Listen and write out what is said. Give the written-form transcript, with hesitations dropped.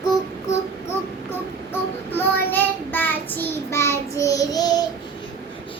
Cook cook cook cook cook মনের বাঁশি বাজে রে।